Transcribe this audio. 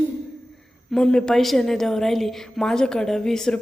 Mummy पैसे नाही देऊ राहिली. माझ्याकडं 20 रुपये.